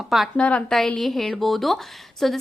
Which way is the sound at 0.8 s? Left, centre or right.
Centre.